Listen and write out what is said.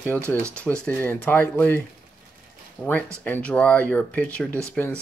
Filter is twisted in tightly. Rinse and dry your pitcher dispenser.